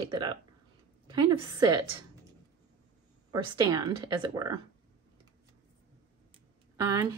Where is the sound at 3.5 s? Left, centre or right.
Centre.